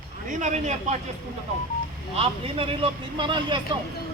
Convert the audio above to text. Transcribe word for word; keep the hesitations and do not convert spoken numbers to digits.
ప్లీనరీని ఏర్పాటు చేసుకుంటున్నాం. ఆ ప్లీనరీలో తీర్మానాలు చేస్తాం.